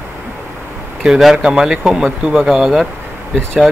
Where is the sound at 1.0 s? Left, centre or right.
Centre.